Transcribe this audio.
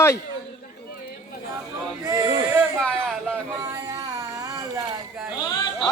মায়া।